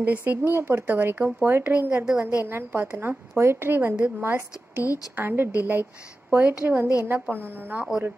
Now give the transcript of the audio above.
சிட்னியை பொறுத்த வரைக்கும் போய்ட்ரிங்கிறது வந்து என்னன்னு பார்த்தோன்னா, போய்ட்ரி வந்து must teach and delight. Poetry வந்து என்ன பண்ணணும்னா ஒரு